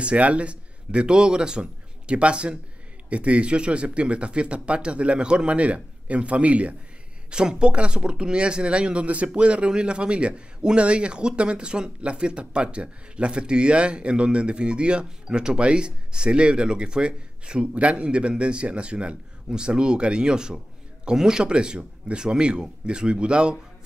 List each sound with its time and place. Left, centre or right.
0.0 s speech: right